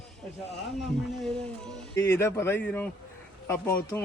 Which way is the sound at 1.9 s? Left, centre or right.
Centre.